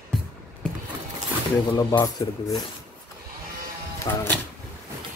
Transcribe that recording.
இதே போல் பாக்ஸ் இருக்குது.